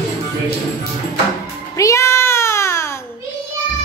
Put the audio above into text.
Priyank.